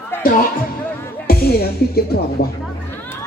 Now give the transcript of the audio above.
เจาะนี่นะพี่เก็บทองบ่